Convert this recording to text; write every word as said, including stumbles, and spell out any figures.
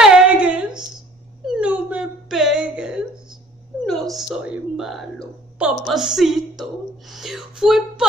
Pegues, no me pegues, no soy malo, papacito. Fue.